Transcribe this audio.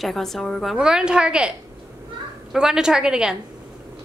Jack wants to know where we're going. We're going to Target. We're going to Target again.